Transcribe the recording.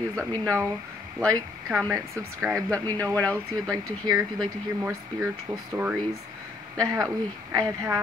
Please let me know. Like, comment, subscribe. Let me know what else you would like to hear. If you'd like to hear more spiritual stories that I have had.